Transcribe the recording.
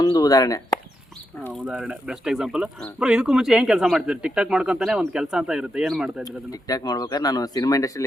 ಒಂದು ಉದಾಹರಣೆ. ಉದಾಹರಣೆ, best example. Bro, ಇದಕ್ಕೂ ಮುಂಚೆ ಏನು ಕೆಲಸ ಮಾಡ್ತಿದ್ರು? ಟಿಕ್ ಟಾಕ್ ಮಾಡ್ಕೊಂತಾನೆ ಒಂದು ಕೆಲಸ ಅಂತ ಇರುತ್ತೆ, ಏನು ಮಾಡ್ತಾ ಇದ್ರು ಅದನ್ನ? ಟಿಕ್ ಟಾಕ್ ಮಾಡ್ಬೇಕಾದ್ರೆ ನಾನು ಸಿನಿಮಾ ಇಂಡಸ್ಟ್ರಿಲಿ.